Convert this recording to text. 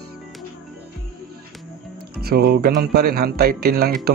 So ganun pa rin, hand tighten lang ito.